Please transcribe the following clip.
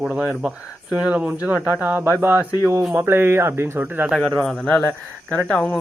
கூட தான் இருப்பான். ஸோ என்னால் முடிஞ்சுதான் tata bye bye see you மாப்பிளை அப்படின்னு சொல்லிட்டு டாட்டா காட்டுவாங்க. அதனால் கரெக்டாக அவங்க.